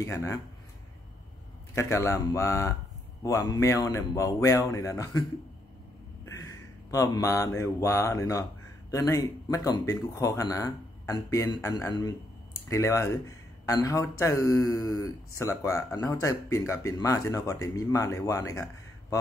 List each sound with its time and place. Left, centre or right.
0.0 s speech: centre
1.8 s speech: centre
6.9 s speech: centre